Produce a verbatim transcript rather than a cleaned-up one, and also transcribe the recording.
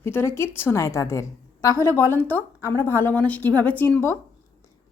ভিতরে কিচ্ছু নাই তাদের। তাহলে বলেন তো, আমরা ভালো মানুষ কিভাবে চিনব?